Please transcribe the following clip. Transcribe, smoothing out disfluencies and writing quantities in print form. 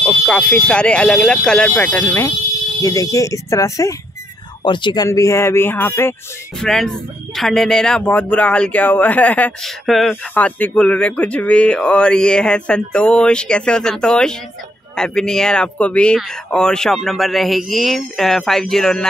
और काफ़ी सारे अलग अलग कलर पैटर्न में, ये देखिए इस तरह से। और चिकन भी है अभी यहाँ पे। फ्रेंड्स ठंडे ने ना बहुत बुरा हाल किया हुआ है, हाथ नहीं खुल रहे कुछ भी। और ये है संतोष, कैसे हो संतोष? Happy new year आपको भी। और शॉप नंबर रहेगी 509।